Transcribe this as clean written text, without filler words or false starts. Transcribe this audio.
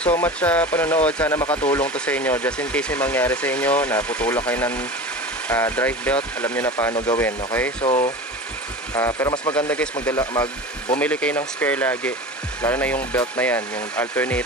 So much sa panonood. Sana makatulong to sa inyo. Just in case may mangyari sa inyo na putulan kayo ng drive belt, alam niyo na paano gawin, okay? So, pero mas maganda guys, bumili kayo ng spare lagi. Lalo na yung belt na yan, yung alternator.